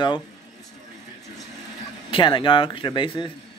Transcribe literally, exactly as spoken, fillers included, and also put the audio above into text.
Kinda got extra bases.